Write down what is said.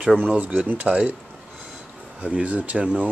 Terminal's good and tight. I'm using 10 mil.